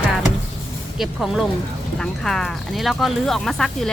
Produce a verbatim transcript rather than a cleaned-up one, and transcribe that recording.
การ เก็บของลงหลังคา อันนี้เราก็รื้อออกมาซักอยู่แล้ว